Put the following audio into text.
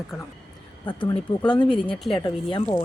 നിൽക്കണം. 10 മണി പൂക്കളൊന്നും വിരിഞ്ഞിട്ടില്ല കേട്ടോ, വിരിയാൻ.